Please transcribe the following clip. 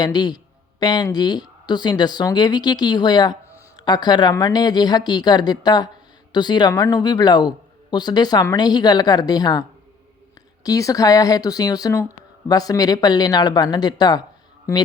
ਕਹਿੰਦੀ, "ਭੈਣ ਜੀ, ਤੁਸੀਂ ਦੱਸੋਗੇ ਵੀ ਕਿ ਕੀ ਹੋਇਆ? ਆਖਰ ਰਮਨ ਨੇ ਅਜਿਹਾ ਕੀ ਕਰ ਦਿੱਤਾ? ਤੁਸੀਂ ਰਮਨ ਨੂੰ ਵੀ ਬੁਲਾਓ, ਉਸ ਦੇ ਸਾਹਮਣੇ ਹੀ ਗੱਲ ਕਰਦੇ ਹਾਂ। ਕੀ ਸਿਖਾਇਆ ਹੈ ਤੁਸੀਂ ਉਸ ਨੂੰ? ਬਸ ਮੇਰੇ ਪੱਲੇ ਨਾਲ ਬੰਨ੍ਹ ਦਿੱਤਾ।